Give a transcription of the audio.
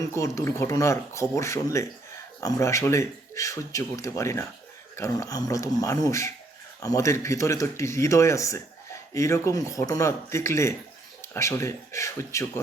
ভয়ঙ্কর দুর্ঘটনার খবর শুনলে আমরা আসলে সহ্য করতে পারি না, কারণ আমরা তো মানুষ, আমাদের ভিতরে তো একটি হৃদয় আছে। এইরকম ঘটনা দেখলে আসলে সহ্য করা।